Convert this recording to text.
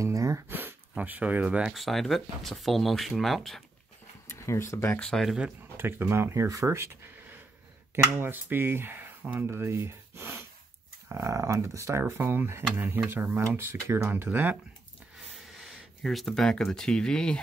There. I'll show you the back side of it. It's a full motion mount. Here's the back side of it. Take the mount here first. Again, OSB onto the styrofoam, and then here's our mount secured onto that. Here's the back of the TV.